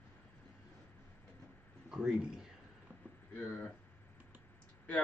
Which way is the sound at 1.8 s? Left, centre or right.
Centre.